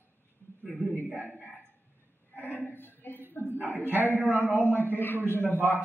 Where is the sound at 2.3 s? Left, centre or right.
Left.